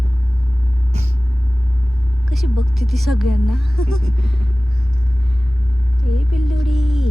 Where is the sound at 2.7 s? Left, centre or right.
Centre.